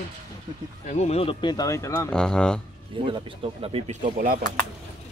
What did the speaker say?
En un minuto pinta 20 láminas. Ajá. Y esta es la pistola lapa.